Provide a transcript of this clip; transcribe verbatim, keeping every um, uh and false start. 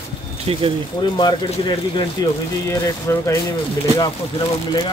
ठीक है जी। पूरी मार्केट की रेट की गारंटी होगी जी, ये रेट में कहीं नहीं मिलेगा आपको, सिर्फ मिलेगा।